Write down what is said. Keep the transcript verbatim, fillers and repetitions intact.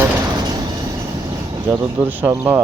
যতদূর সম্ভব।